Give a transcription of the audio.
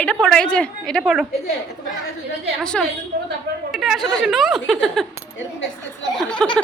এটা পড়ো, এই যে এটা পড়ো, আসো, এটা আসো তো শুনো।